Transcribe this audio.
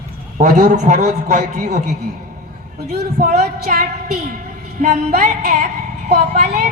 অজুর ফরজ কয়টি ও কি কি? হুজুর ফরজ চারটি। নাম্বার 1, কপালের।